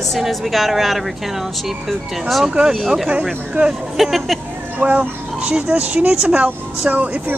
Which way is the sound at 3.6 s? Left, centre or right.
Right.